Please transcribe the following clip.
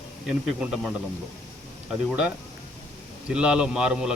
ఎన్పికుంట మండలంలో, అది కూడా జిల్లాలో మారుమూల.